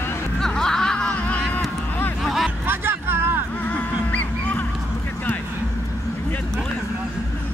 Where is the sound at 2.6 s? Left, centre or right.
Right.